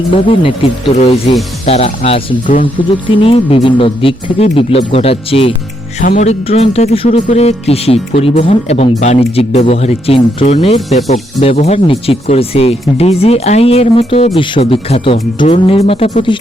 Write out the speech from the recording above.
ভাবে নেতৃত্ব রয়েছে। তারা আজ ড্রোন প্রযুক্তি নিয়ে বিভিন্ন দিক থেকে বিপ্লব ঘটাচ্ছে। সামরিক ড্রোন থেকে শুরু করে কৃষি, পরিবহন এবং বাণিজ্যিক ব্যবহারে চীন ড্রোনের ব্যাপক ব্যবহার নিশ্চিত করেছে। ডিজেআই এর মতো বিশ্ববিখ্যাত ড্রোন নির্মাতা প্রতিষ্ঠান।